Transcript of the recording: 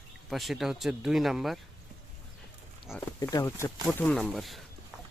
পাশে এটা হচ্ছে 2 নাম্বার, আর এটা হচ্ছে প্রথম নাম্বার।